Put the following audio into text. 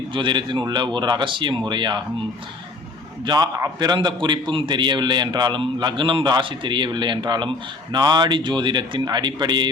ஜோதிடத்தில் உள்ள ஒரு ரகசிய முறையாகும். பிறந்த குறிப்பும் தெரியவில்லை என்றாலும், லக்னம் ராசி தெரியவில்லை என்றாலும் நாடி ஜோதிடத்தின் அடிப்படையை.